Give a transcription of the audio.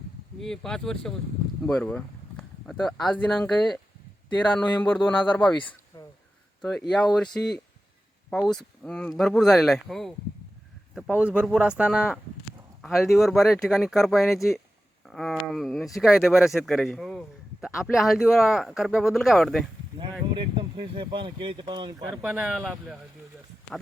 मी 5 वर्षापासून. बरं बरं आता आज दिनांक आहे 13 नोव्हेंबर 2022. हो. तर यावर्षी पाऊस भरपूर झालेला आहे. हो. तर पाऊस भरपूर असताना हळदीवर बऱ्याच ठिकाणी करपा येण्याची शिकायत आहे बऱ्याच शेतकऱ्याची. हो हो. तर आपल्या हळदीवर करप्याबद्दल काय वाटते? नाही, एकदम फ्रेश आहे पानं, केळीच्या पानाने. करपा नाही आला आपल्या हळदीवर जास्त.